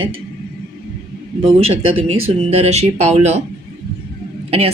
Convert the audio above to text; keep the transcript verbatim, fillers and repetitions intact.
बघू शकता तुम्ही, सुंदर अशी पावलं आणि.